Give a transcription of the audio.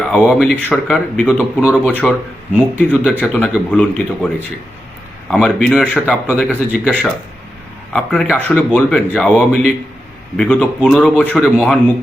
আওয়ামী লীগ সরকার বিগত 15 বছর মুক্তিযুদ্ধের চেতনাকে ভুলুণ্ঠিত করেছে। আমার বিনয়ের সাথে আপনাদের কাছে জিজ্ঞাসা, আপনারা কি আসলে বলবেন যে আওয়ামী লীগ বিগত 15 বছরে মহান